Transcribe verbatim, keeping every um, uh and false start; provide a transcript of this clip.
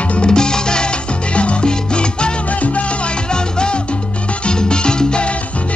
Mi pueblo está bailando.